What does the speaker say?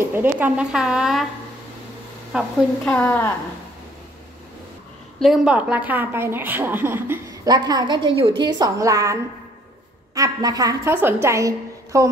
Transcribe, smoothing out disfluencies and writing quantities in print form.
ไปด้วยกันนะคะ ขอบคุณค่ะ ลืมบอกราคาไปนะคะ ราคาก็จะอยู่ที่2 ล้าน อัพนะคะ ถ้าสนใจโทร